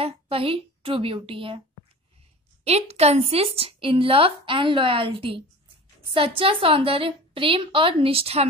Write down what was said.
वही true beauty है। It consist in love and loyalty. सच्चा सौंदर्य प्रेम और निष्ठा।